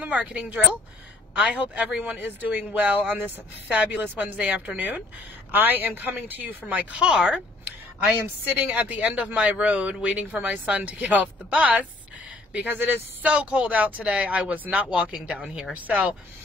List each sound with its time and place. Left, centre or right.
0.0 s speech: right
1.4 s speech: right
7.0 s speech: centre
8.5 s speech: right
12.6 s speech: right
13.3 s speech: centre
15.4 s speech: centre
15.7 s speech: right